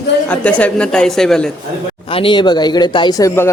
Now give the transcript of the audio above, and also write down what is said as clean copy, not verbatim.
आत्यासाहेब ना ताईसाहेब आलेत. आणि हे बघा, इकडे ताईसाहेब बघा.